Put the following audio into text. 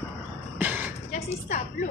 Just isap lu.